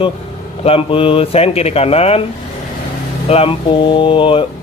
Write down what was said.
Lampu sen kiri kanan, lampu.